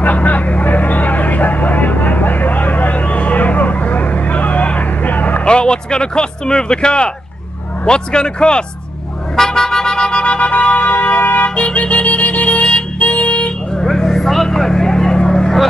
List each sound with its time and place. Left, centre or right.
0.0 s vehicle: left
5.4 s speech: left
9.4 s a sound: centre
10.2 s music: left
11.5 s music: left
13.8 s vehicle: centre